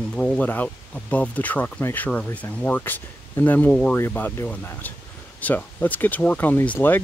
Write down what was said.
Roll it out above the truck, make sure everything works, and then we'll worry about doing that. So let's get to work on these legs.